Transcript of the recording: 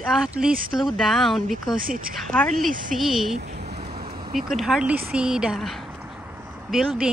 At least slow down because it's hardly see. We could hardly see the building.